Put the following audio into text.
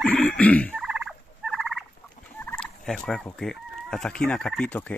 Ecco che la tacchina ha capito che